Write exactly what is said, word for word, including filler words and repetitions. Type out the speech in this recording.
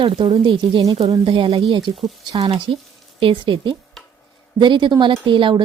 तडतडून द्यायची, जेणेकरून दह्यालाही याची खूप छान अशी टेस्ट येते. जरी ते तुम्हाला तेल आवडत.